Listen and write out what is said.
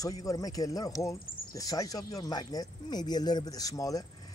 So you got to make a little hole the size of your magnet, maybe a little bit smaller.